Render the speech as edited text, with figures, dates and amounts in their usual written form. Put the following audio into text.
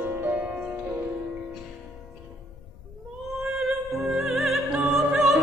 Ma il vento più.